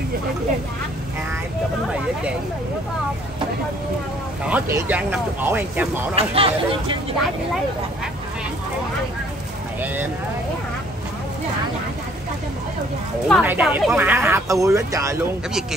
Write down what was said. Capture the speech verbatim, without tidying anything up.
À, em cho bánh mì á chị. Có chị cho ăn năm mươi ổ hay trăm ổ nói nghe đi. Dạ chị lấy. Mẹ em. Ủa này đẹp quá má hả, tươi quá trời luôn. Giống gì?